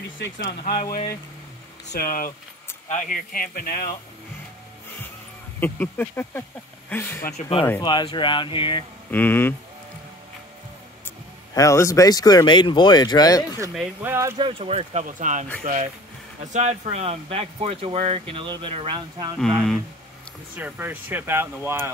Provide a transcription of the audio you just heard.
36 on the highway. So out here camping out. Bunch of butterflies around here. Mm-hmm. Hell, this is basically our maiden voyage, right? It is our maiden. Well, I've drove to work a couple times, but aside from back and forth to work and a little bit of around town driving, this is our first trip out in the wild.